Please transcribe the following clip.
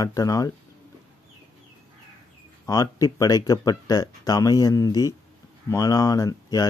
ஆட்டனால் ஆட்டிப் படைக்கப்பட்ட தமயந்தி மணாளன் யார்?